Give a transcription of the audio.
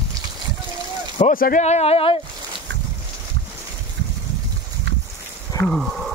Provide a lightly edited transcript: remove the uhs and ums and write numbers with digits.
हो सगळे आहे आहे आहे.